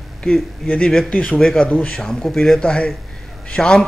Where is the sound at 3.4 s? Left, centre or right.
Centre.